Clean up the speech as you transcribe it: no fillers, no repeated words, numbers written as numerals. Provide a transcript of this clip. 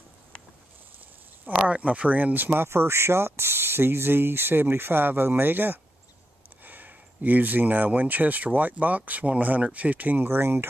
Alright, my friends, my first shot, CZ75 Omega, using a Winchester White Box, 115 grain.